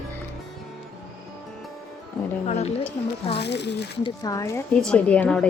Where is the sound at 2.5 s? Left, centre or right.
Left.